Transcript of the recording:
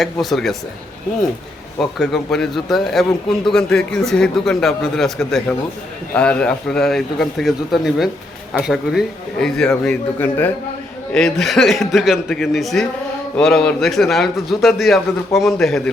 এক বছর গেছে। অক্ষয় কোম্পানির জুতা, এবং কোন দোকান থেকে কিনছি এই দোকানটা আপনাদের আজকে দেখাবো। আর আপনারা এই দোকান থেকে জুতা নেবেন আশা করি। এই যে আমি এই দোকানটা, এই দোকান থেকে নিছি, বরাবর দেখছেন। আমি তো জুতা দিয়ে আপনাদের প্রমাণ দেখা দিলাম।